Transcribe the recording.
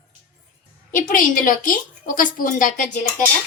ఇప్పుడు ఇందులోకి ఒక స్పూన్ దాకా జీలకర్ర,